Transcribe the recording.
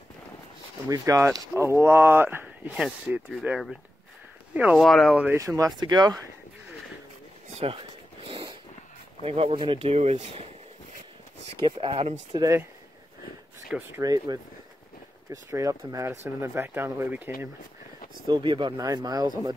And we've got a lot, you can't see it through there, but we got a lot of elevation left to go. So I think what we're gonna do is skip Adams today. Just go straight up to Madison and then back down the way we came. Still be about 9 miles on the